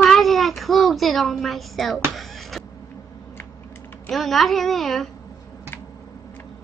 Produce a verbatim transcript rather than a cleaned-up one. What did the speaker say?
Why did I close it on myself? No, not in there.